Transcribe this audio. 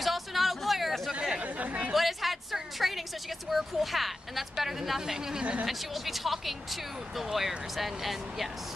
She's also not a lawyer, That's okay. But has had certain training, so she gets to wear a cool hat, and that's better than nothing. And she will be talking to the lawyers, and yes.